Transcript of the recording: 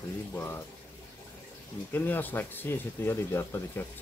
Buat mungkin ya seleksi situ ya, di data dicek.